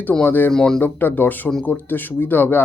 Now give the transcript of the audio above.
তোমাদের মণ্ডপটা দর্শন করতে সুবিধা হবে।